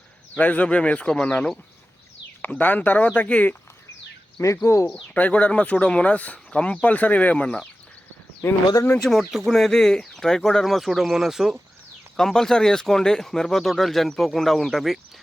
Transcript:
Rhizobium వేసుకోమన్నాను. దాని తర్వాతకి మీకు trichoderma Pseudomonas compulsory వేయమన్నా. నేను మొదటి నుంచి మొత్తుకునేది trichoderma Pseudomonas compulsory వేసుకోండి, మిరప తోటలు చనిపోకుండా ఉంటవి.